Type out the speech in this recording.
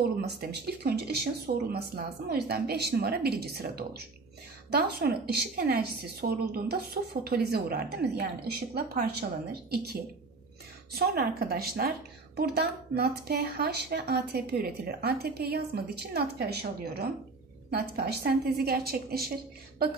Soğurulması demiş. İlk önce ışığın soğurulması lazım. O yüzden 5 numara birinci sırada olur. Daha sonra ışık enerjisi soğurulduğunda su fotolize uğrar, değil mi? Yani ışıkla parçalanır. 2. Sonra arkadaşlar buradan NADPH ve ATP üretilir. ATP yazmadığı için NADPH alıyorum. NADPH sentezi gerçekleşir. Bakın.